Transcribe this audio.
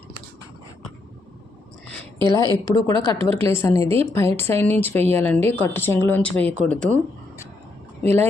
ఇలా ఎప్పుడు కూడా cut work lace అనేది బయట సైడ్ నుంచి వేయాలండి, కట్టు చెంగులోంచి వేయకూడదు. ఇలా.